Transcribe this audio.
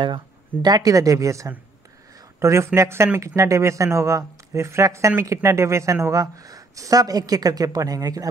That is a deviation. तो reflection में कितना डेविएशन होगा, रिफ्रैक्शन में कितना डेविएशन होगा, सब एक एक करके पढ़ेंगे। लेकिन।